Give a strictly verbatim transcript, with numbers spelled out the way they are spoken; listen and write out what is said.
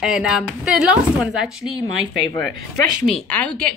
And um, the last one is actually my favorite, fresh meat. I would get